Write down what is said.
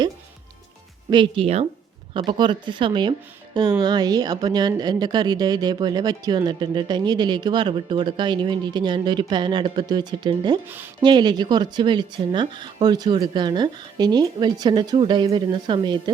Wait ചെയ്യാം. അപ്പോൾ കുറച്ച് സമയം ആയി. അപ്പോൾ ഞാൻ എന്റെ കറി ഇതേപോലെ വറ്റി വന്നിട്ടുണ്ട് കേട്ടോ. ഇനി ഇതിലേക്ക് വറവിട്ട് കൊടുക്കാം. അതിന് വേണ്ടിയിട്ട് ഞാൻ ഒരു പാൻ അടുപ്പത്ത് വെച്ചിട്ടുണ്ട്. ഞാൻ ഇതിലേക്ക് കുറച്ച് വെളിച്ചെണ്ണ ഒഴിച്ചു കൊടുക്കുകയാണ്. ഇനി വെളിച്ചെണ്ണ ചൂടായി വരുന്ന സമയത്ത്